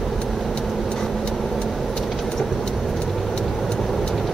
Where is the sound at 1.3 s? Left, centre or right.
Centre.